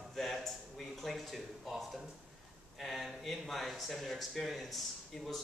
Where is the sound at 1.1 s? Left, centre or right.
Centre.